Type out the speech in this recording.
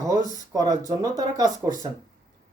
সহজ করার জন্য তারা কাজ করছেন।